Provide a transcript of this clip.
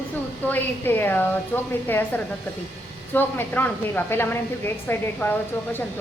શું તો એ તે ચોકની તે અસર જ નથી થતી. ચોક મેં ત્રણ ફેરવા. પહેલાં મને એમ થયું કે એક્સપાયર ડેટ વાળો ચોક હશે ને તો.